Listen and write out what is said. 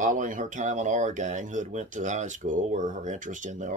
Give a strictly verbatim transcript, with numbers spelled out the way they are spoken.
Following her time on Our Gang, Hood went to high school, where her interest in the